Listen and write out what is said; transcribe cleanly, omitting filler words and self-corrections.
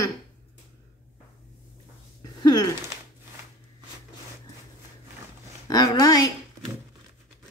All right.